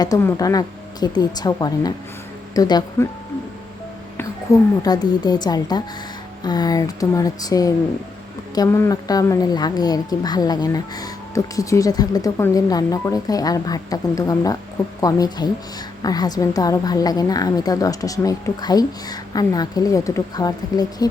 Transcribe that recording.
এত মোটা না খেতে ইচ্ছাও করে না। তো দেখো খুব মোটা দিয়ে দেয় চালটা, আর তোমার হচ্ছে কেমন একটা মানে লাগে আর কি, ভাল লাগে না। তো খিচুড়িটা থাকলে তো কোনোদিন রান্না করে খাই, আর ভাতটা কিন্তু আমরা খুব কমই খাই। আর হাজব্যান্ড তো আরও ভাল লাগে না, আমি তাও 10টার সময় একটু খাই, আর না খেলে যতটুকু খাবার থাকলে খেয়ে।